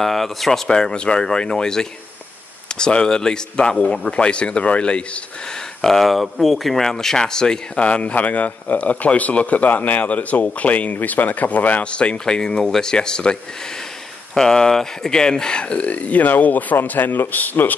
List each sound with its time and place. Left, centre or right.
0.0 s speech: centre
0.7 s speech: centre
5.8 s speech: centre
6.8 s speech: centre
7.8 s speech: left
11.8 s speech: left
12.3 s a man's voice: centre; by 17.7 s left